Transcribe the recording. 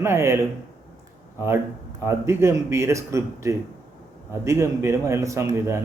ആയാലും അതിഗംഭീര സ്ക്രിപ്റ്റ്, അതിഗംഭീരമായുള്ള സംവിധാനം.